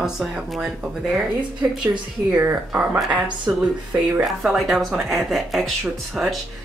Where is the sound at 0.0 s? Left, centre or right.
Centre.